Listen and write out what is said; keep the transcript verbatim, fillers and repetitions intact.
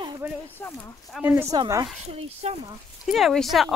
When it was summer. And when In the it was summer. Actually summer. Yeah, we sat.